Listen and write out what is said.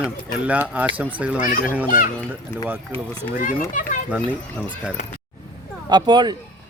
എല്ലാ ആശംസകളും അനുഗ്രഹങ്ങളും നേർന്നുകൊണ്ട് എന്റെ വാക്കുകൾ ഉപസംഹരിക്കുന്നു. നന്ദി, നമസ്കാരം. അപ്പോൾ.